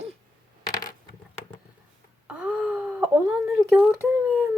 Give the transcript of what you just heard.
Aa, olanları gördün mü?